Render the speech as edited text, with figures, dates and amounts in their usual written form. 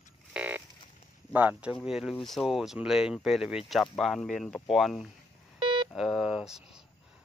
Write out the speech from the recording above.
បាទអញ្ចឹងវាលឺសូរសំឡេងពេលដែលវាចាប់បានមានប្រព័ន្ធ។